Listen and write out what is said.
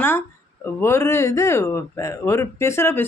ஆனால் ஒரு பிசுற.